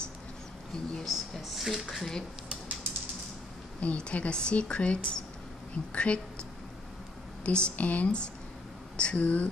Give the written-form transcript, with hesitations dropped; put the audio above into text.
And use a C-clip, and you take a C-clip and clip this ends to.